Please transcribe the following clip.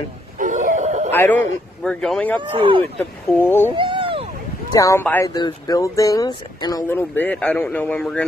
We're going up to the pool down by those buildings in a little bit. I don't know when we're gonna.